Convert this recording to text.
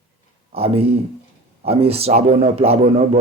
আমি আমি শ্রাবণ প্লাবন।